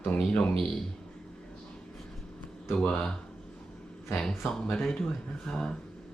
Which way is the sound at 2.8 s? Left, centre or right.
Left.